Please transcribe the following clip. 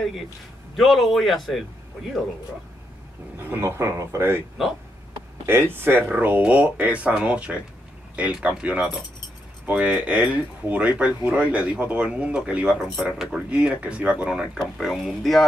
Que yo lo voy a hacer. Oye, lo logró. No, no, no, Freddy. ¿No? Él se robó esa noche el campeonato. Porque él juró y perjuró y le dijo a todo el mundo que él iba a romper el récord Guinness, que se iba a coronar campeón mundial.